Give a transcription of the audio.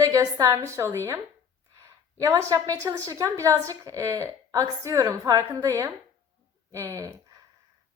Göstermiş olayım. Yavaş yapmaya çalışırken birazcık aksıyorum, farkındayım.